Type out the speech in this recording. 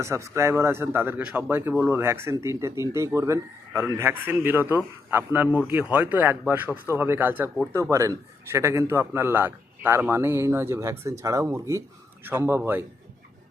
Subscriber আছেন তাদেরকে সবাইকে বলবো ভ্যাকসিন তিনটে তিনটেই করবেন, কারণ ভ্যাকসিন বিরত আপনার মুরগি হয়তো একবার সুস্থভাবে কালচার করতেও পারেন, সেটা কিন্তু আপনার লাক। তার মানে এই নয় যে ভ্যাকসিন ছাড়াও মুরগি সম্ভব হয়।